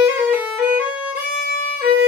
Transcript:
(no speech)